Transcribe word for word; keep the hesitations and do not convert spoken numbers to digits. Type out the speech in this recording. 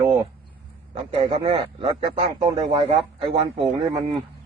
ดู สังเกตครับเนี่ยเราจะตั้งต้นได้ไวครับ ไอ้วันปลูกนี่มัน